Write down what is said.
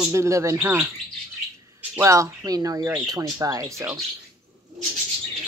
Be living, huh? Well, I mean, no, you're already 25, so.